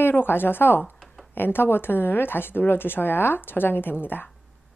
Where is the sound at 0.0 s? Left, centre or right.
Left.